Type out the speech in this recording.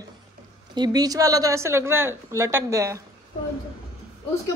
ये बीच वाला तो ऐसे लग रहा है लटक गया। उसके।